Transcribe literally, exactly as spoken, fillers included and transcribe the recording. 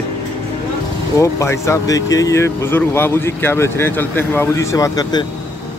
ओ भाई साहब देखिए ये बुजुर्ग बाबूजी क्या बेच रहे हैं, चलते हैं बाबूजी से बात करते हैं।